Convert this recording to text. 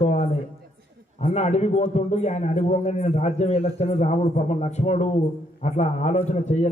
అన్న అడవి పోతుండు, ఆయన అడవి పోగా నేను రాజ్యం వెళ్ళొచ్చని రాముడు పాపం లక్ష్మణుడు అట్లా ఆలోచన.